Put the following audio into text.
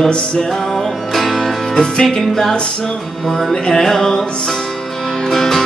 Yourself and thinking about someone else.